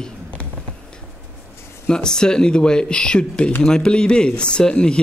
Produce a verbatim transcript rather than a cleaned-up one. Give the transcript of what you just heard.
That's certainly the way it should be, and I believe is, certainly here.